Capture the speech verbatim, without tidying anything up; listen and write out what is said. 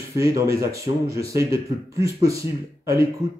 Je fais, dans mes actions, j'essaye d'être le plus possible à l'écoute.